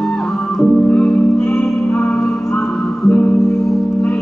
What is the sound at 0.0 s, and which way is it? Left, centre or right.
Music, centre.